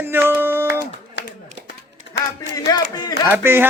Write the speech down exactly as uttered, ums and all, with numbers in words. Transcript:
Happy happy. Happy.